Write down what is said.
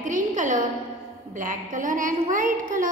Green color, black color and white color.